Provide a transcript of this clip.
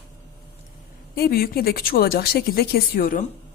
Ne büyük ne de küçük olacak şekilde kesiyorum.